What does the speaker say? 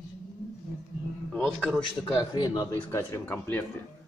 Вот, короче, такая хрень, надо искать ремкомплекты.